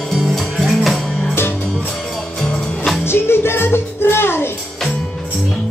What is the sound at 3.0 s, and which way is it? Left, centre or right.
Music, left.